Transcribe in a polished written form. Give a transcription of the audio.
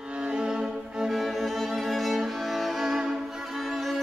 (no speech)